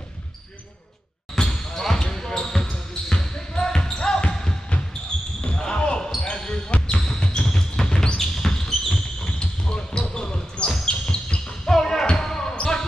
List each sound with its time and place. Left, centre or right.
1.3 s basketball bounce: centre
11.7 s music: centre
12.2 s basketball bounce: centre